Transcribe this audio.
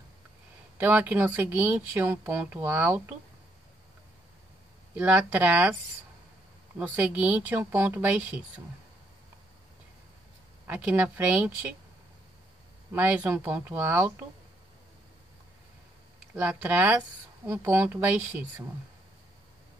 Então, aqui no seguinte, um ponto alto, e lá atrás, no seguinte, um ponto baixíssimo. Aqui na frente, mais um ponto alto, lá atrás, um ponto baixíssimo.